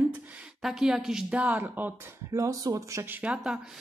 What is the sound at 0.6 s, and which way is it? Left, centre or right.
Speech, centre.